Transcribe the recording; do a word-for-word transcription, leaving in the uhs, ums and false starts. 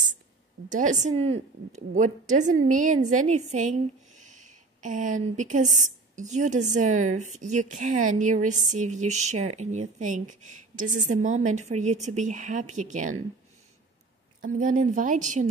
doesn't, what doesn't mean anything. And because you deserve, you can, you receive, you share, and you think. This is the moment for you to be happy again. I'm gonna invite you